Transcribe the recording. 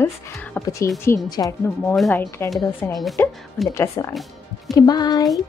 അപ്പോൾ ചേച്ചിയും ചേട്ടനും മോളുമായിട്ട് 2 ദിവസം കഴിഞ്ഞിട്ട് ഒന്ന് ഡ്രസ്സ് വാങ്ങാം. Okay, bye.